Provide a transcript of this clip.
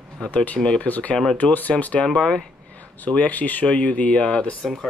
13 megapixel camera, dual SIM standby. So we actually show you the SIM card.